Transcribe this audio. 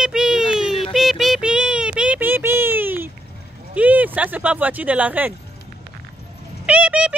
Pi, pi, pi, pi, pi, pi, pi. Ça, c'est pas voiture de la reine. Pi, pi,